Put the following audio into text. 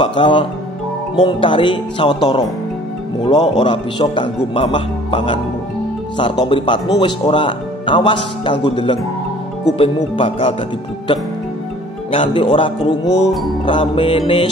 Bakal mung kari sawetara. Mula ora bisa kanggo mamah panganmu. Sarta mripatmu wis ora awas kanggo ndeleng. Kupingmu bakal dadi budhek nganti ora krungu ramene.